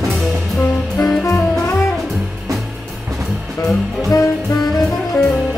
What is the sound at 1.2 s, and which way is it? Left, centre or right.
Jazz, left.